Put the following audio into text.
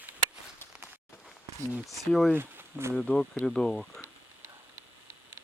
Цілий рядок рядовок.